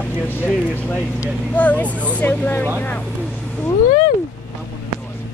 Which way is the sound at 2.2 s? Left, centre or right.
Left.